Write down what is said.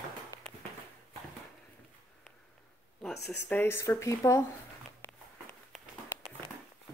Lots of space for people.